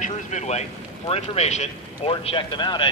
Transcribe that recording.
Midway for information or check them out at